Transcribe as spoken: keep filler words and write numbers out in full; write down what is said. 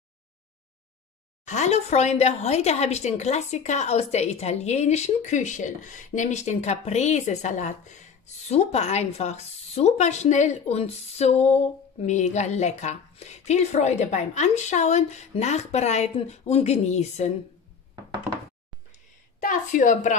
Hallo Freunde, heute habe ich den Klassiker aus der italienischen Küche, nämlich den Caprese-Salat. Super einfach, super schnell und so mega lecker. Viel Freude beim Anschauen, Nachbereiten und Genießen. Dafür brauche